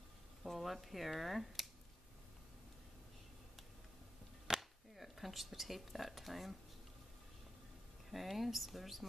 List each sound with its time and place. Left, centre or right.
0.4 s speech: centre
4.6 s speech: centre
8.1 s speech: centre